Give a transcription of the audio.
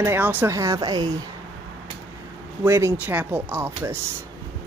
And they also have a wedding chapel office.